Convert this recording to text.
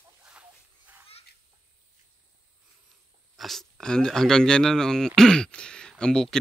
Hanggang dyan na ang bukid.